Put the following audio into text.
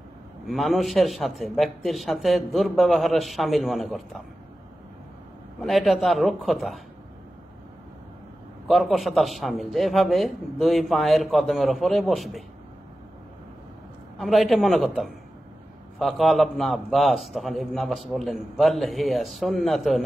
মানুষের সাথে, ব্যক্তির সাথে দুর্ব্যবহারের শামিল মনে করতাম। মানে এটা তার রুক্ষতা, কর্কশতার শামিল, যে এভাবে দুই পায়ের কদমের ওপরে বসবে, আমরা এটা মনে করতাম। ফাকাল ইবনে আব্বাস, তখন ইবনে আব্বাস বললেন, বাল হিয়া সুন্নাতু।